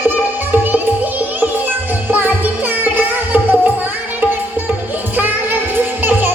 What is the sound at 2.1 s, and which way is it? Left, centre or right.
Music, right.